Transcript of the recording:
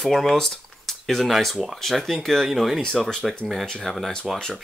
Foremost is a nice watch. I think, you know, any self-respecting man should have a nice watch up